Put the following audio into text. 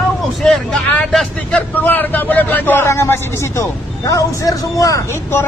Usir, nggak ada stiker keluar, nggak boleh belanja. Itu orangnya masih di situ. Nggak usir semua. Itu.